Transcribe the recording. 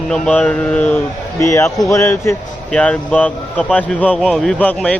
Number 2 આખું ભરેલું છે. ત્યારબાદ કપાસ વિભાગમાં.